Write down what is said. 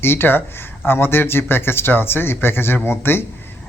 এইটা আমাদের যে প্যাকেজটা আছে এই প্যাকেজের মধ্যেই।